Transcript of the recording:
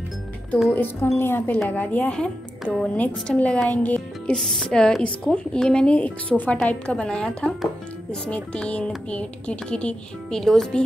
तो इसको हमने यहाँ पे लगा दिया है। तो नेक्स्ट हम लगाएंगे इसको। ये मैंने एक सोफ़ा टाइप का बनाया था, इसमें तीन cutie cutie pillows भी।